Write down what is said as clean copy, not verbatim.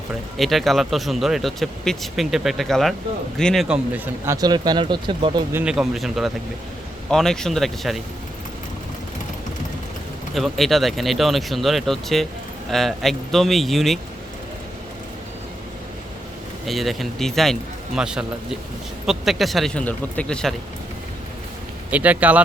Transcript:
এটার কালারটাও সুন্দর, এটা হচ্ছে পিচ পিঙ্ক টাইপের একটা কালার, গ্রিনের কম্বিনেশন। আঁচলের প্যানেলটা হচ্ছে বটল গ্রিনের কম্বিনেশন করা থাকবে। অনেক সুন্দর একটা শাড়ি। এবং এটা দেখেন, এটা অনেক সুন্দর, এটা হচ্ছে একদমই ইউনিক। এই যে দেখেন ডিজাইন, মাশাআল্লাহ, যে প্রত্যেকটা শাড়ি সুন্দর, প্রত্যেকটা শাড়ি। এটার কালার।